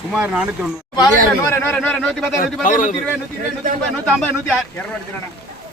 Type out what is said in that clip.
Kumar 401. 100 100 100 110 110 120 120 130 150 106 200 அடிச்சிடணே.